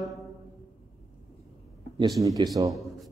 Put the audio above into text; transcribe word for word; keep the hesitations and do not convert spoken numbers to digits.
예수님께서.